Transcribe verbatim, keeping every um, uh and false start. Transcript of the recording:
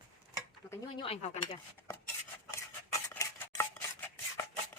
แล้วก็ยั่วๆให้เข้ากันจ้ะ